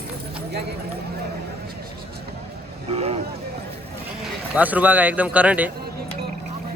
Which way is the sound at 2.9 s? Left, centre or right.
Right.